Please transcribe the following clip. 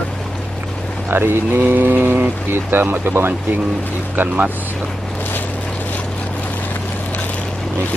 Hari ini kita mau coba mancing ikan mas. Ini.